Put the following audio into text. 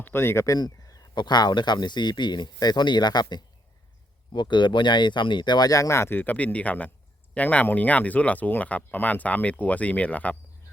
ตัวนี้ก็เป็นปลาขาวนะครับนี่4 ปีนี่แต่เท่านี้ละครับนี่ บ่เกิดบ่ใหญ่ซ้ำนี่แต่ว่าย่างหน้าถือกับดินดีครับนั่นย่างหน้าหมองนี้งามที่สุดละสูงละครับประมาณ3 เมตรกว่า4 เมตรละครับ